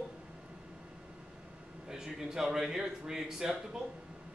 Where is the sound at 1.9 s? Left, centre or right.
Centre.